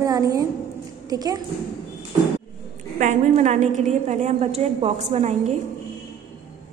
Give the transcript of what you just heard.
बनानी है, ठीक है। पेंगुइन बनाने के लिए पहले हम बच्चों एक बॉक्स बनाएंगे।